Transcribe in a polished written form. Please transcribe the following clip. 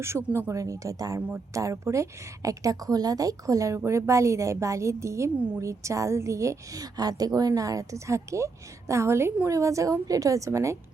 শুকনো করে নিতে হয়। তার উপরে একটা খোলা দেয়, খোলার উপরে বালি দেয়, বালি দিয়ে মুড়ির চাল দিয়ে হাতে করে নাড়াতে থাকে, তাহলেই মুড়ি ভাজা কমপ্লিট হয়েছে। মানে।